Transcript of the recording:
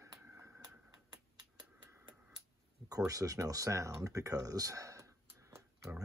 Of course, there's no sound because I don't